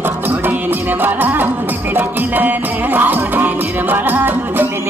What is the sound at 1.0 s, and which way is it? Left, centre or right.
Music, right.